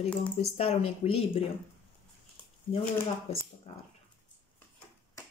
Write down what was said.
Riconquistare un equilibrio. Vediamo dove va questo carro.